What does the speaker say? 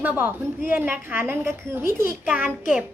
มาบอกเพื่อนๆนะคะ นั่นก็คือวิธีการเก็บ